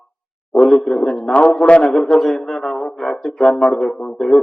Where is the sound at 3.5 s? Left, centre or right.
Left.